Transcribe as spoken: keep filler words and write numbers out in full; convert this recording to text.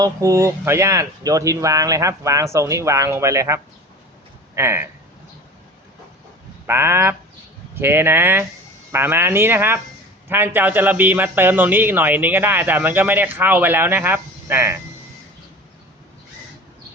ผูกขออนุญาตโยทินวางเลยครับ วางทรงนี้วางลงไปเลยครับ อ่า ปั๊บโอเคนะประมาณนี้นะครับ ท่านจะเอาจระบีมาเติมตรงนี้อีกหน่อยนึงก็ได้ แต่มันก็ไม่ได้เข้าไปแล้วนะครับอ่า